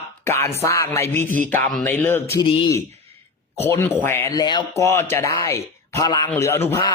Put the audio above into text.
การสร้างในพิธีกรรมในเลิกที่ดี คนแขวนแล้วก็จะได้พลังหรืออนุภาพ